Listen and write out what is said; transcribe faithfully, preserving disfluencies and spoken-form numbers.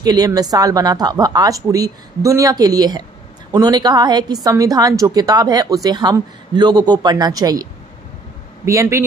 के लिए मिसाल बना था, वह आज पूरी दुनिया के लिए है। उन्होंने कहा है कि संविधान जो किताब है उसे हम लोगों को पढ़ना चाहिए। B N P.